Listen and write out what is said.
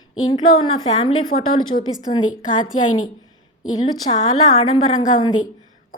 ఇంట్లో ఉన్న ఫ్యామిలీ ఫోటోలు చూపిస్తుంది కాత్యాయని. ఇల్లు చాలా ఆడంబరంగా ఉంది.